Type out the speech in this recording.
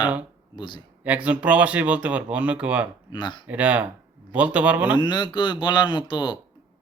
বুঝি। একজন প্রবাসী বলতে পারবো, অন্য কেউ আর না এটা বলতে পারবো না। অন্য কেউ বলার মতো।